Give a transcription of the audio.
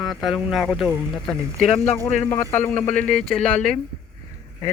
Talong na ako doon natanim. Tinamnan ko rin ng mga talong na maliliit sa ilalim.